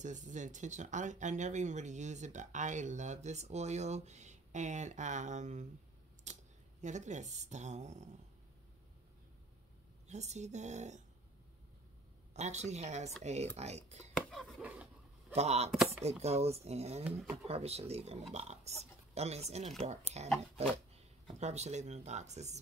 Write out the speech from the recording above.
This is intentional. I never even really use it, but I love this oil. And yeah, look at that stone. Y'all see that? Actually has a like box it goes in. I probably should leave it in the box. I mean, it's in a dark cabinet, but I probably should leave it in the box. This is